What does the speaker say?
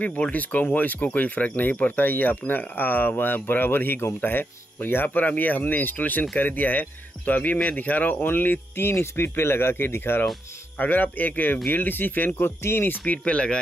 भी वोल्टेज कम हो इसको कोई फ़र्क नहीं पड़ता, ये अपना बराबर ही घूमता है। और यहाँ पर अब ये हमने इंस्टॉलेशन कर दिया है। तो अभी मैं दिखा रहा हूँ ओनली 3 स्पीड पे लगा के दिखा रहा हूँ। अगर आप एक VLDC fan को 3 स्पीड पे लगाए।